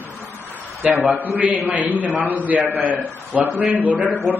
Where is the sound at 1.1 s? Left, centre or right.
Right.